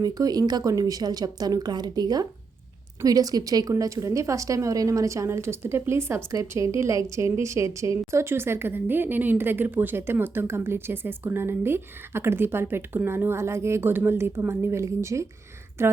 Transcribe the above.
మీకు ఇంకా కొన్ని విషయాలు చెప్తాను క్లారిటీగా. వీడియో స్కిప్ చేయకుండా చూడండి. ఫస్ట్ టైం ఎవరైనా మన ఛానల్ చూస్తుంటే ప్లీజ్ సబ్స్క్రైబ్ చేయండి, లైక్ చేయండి, షేర్ చేయండి. సో చూశారు కదండి, నేను ఇంటి దగ్గర పూజ అయితే మొత్తం కంప్లీట్ చేసేసుకున్నానండి. అక్కడ దీపాలు పెట్టుకున్నాను, అలాగే గోధుమల దీపం అన్నీ వెలిగించి తర్వాత.